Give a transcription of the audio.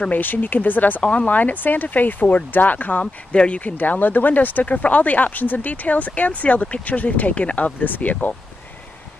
Information, you can visit us online at santafeford.com. There you can download the window sticker for all the options and details and see all the pictures we've taken of this vehicle.